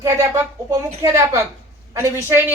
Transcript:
मुख्याध्यापक, उपमुख्याध्यापक आणि विषय.